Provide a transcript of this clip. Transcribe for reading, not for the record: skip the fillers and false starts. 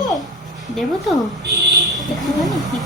দেবো তো একটুখানি।